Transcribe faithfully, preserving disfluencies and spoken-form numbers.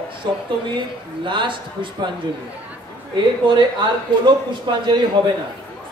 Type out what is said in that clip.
সপ্তমীর লাস্ট পুষ্পাঞ্জলি, এরপরে আর কোনো পুষ্পাঞ্জলি হবে না।